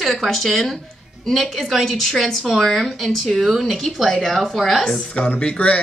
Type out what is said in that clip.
The question, Nick is going to transform into Nikki Playdoh for us. It's gonna be great.